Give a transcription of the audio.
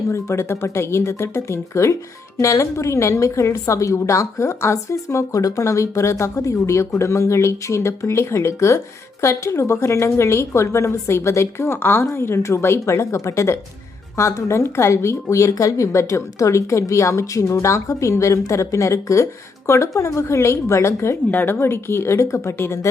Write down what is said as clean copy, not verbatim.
நடைமுறைப்படுத்தப்பட்ட இந்த திட்டத்தின் கீழ் நலன்புரி நன்மைகள் சபையூடாக அஸ்வெசும கொடுப்பனவை பெற தகுதியுடைய குடும்பங்களைச் சேர்ந்த பிள்ளைகளுக்கு கற்றல் உபகரணங்களை கொள்வனவு செய்வதற்கு 6000 ரூபாய் வழங்கப்பட்டது. அத்துடன் கல்வி, உயர்கல்வி மற்றும் தொழிற்கல்வி அமைச்சினூடாக பின்வரும் தரப்பினருக்கு கொடுப்பனவுகளை வழங்க நடவடிக்கை எடுக்கப்பட்டிருந்தது.